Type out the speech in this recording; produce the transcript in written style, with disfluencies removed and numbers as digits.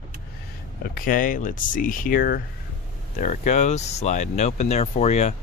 Okay, let's see here. There it goes, sliding open there for you.